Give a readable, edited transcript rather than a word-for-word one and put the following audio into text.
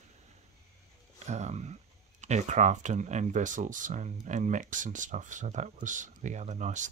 aircraft and vessels and mechs and stuff. So that was the other nice